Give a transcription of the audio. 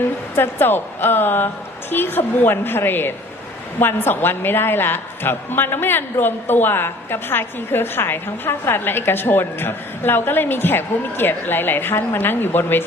จะจบ ที่ขบวนพาเหรด วันสองวันไม่ได้ละ ครับ มันต้องมีการรวมตัวกับภาคีเครือข่ายทั้งภาครัฐและเอกชน ครับ เราก็เลยมีแขกผู้มีเกียรติหลาย ๆ ท่านมานั่งอยู่บนเว